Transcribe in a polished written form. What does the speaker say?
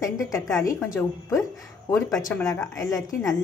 2 தக்காளி, கொஞ்சம் உப்பு, ஒரு பச்சை மிளகாய் எல்லாத்தையும் நல்லா.